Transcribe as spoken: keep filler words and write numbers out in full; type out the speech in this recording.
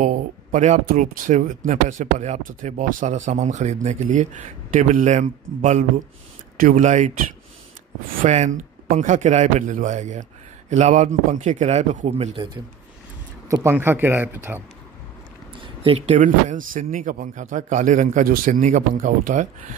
पर्याप्त रूप से इतने पैसे पर्याप्त थे बहुत सारा सामान ख़रीदने के लिए। Table lamp, bulb, tubelight, fan, पंखा किराए पर दिलवाया गया। इलाहाबाद में पंखे किराए पर खूब मिलते थे, तो पंखा किराए पे था। एक टेबल फैन सिन्नी का पंखा था, काले रंग का जो सिन्नी का पंखा होता है।